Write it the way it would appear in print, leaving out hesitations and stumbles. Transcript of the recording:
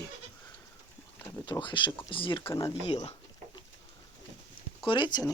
Тебе трохи ще зірка над'їла. Кориця не.